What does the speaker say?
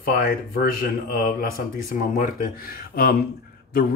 Version of La Santísima Muerte. The